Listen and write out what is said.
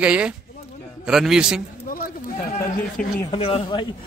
ये रणवीर सिंह। रणवीर सिंह नहीं आने वाला भाई।